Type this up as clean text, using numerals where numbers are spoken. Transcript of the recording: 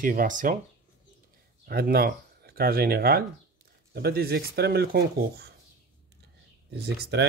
Motivation. عندنا ال cas général. دابا des extraits من ال concours، des extraits.